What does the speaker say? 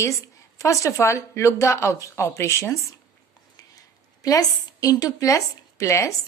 First of all, look the operations. Plus into plus, plus.